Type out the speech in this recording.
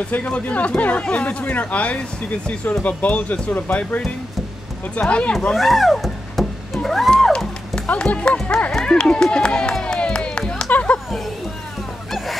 Take a look in between her eyes. You can see sort of a bulge that's sort of vibrating. It's a happy rumble. Oh, look at her.